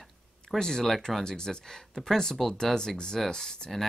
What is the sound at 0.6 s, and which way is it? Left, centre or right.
Speech, centre.